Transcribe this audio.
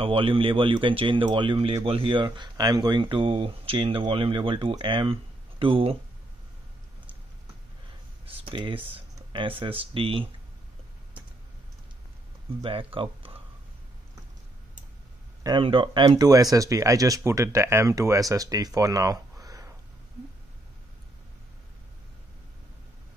Volume label, you can change the volume label here. I'm going to change the volume label to M2 space SSD backup M2 SSD. I just put it the M2 SSD for now.